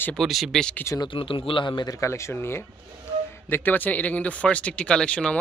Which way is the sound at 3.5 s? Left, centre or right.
Left.